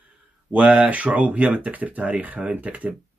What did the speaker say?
والشعوب هي من تكتب تاريخها، من تكتب.